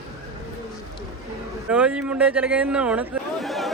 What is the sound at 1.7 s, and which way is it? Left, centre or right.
Speech, centre.